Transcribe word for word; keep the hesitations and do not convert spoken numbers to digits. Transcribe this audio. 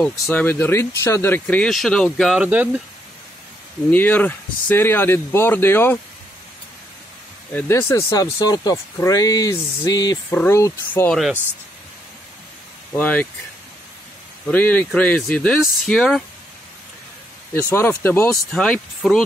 Folks, I'm in the Rinchan Recreational Garden near Serian in Borneo. And this is some sort of crazy fruit forest. Like, really crazy. This here is one of the most hyped fruit.